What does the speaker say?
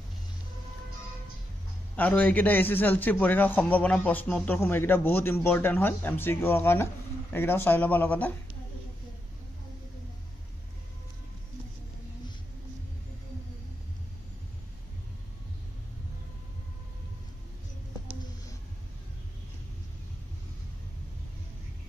আৰু এইকেইটা HSLC পৰীক্ষাৰ সম্ভাৱনা প্ৰশ্ন উত্তৰসমূহ, এইকেইটা বহুত ইম্পৰ্টেণ্ট হয় MCQৰ কাৰণে, এইকেইটাও চাই ল'বা লগতে।